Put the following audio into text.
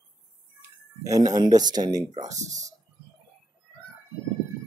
An understanding process.